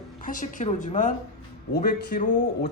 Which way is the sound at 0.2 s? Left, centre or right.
Left.